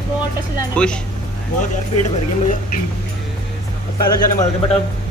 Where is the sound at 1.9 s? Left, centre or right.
Left.